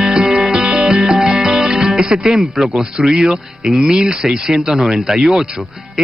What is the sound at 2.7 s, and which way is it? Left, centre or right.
Speech, centre.